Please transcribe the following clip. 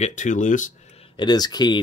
Get too loose. It is key.